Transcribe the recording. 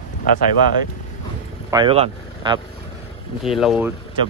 อาศัยว่าเอ้ย ปล่อยไว้ก่อนครับ บางทีเราจะ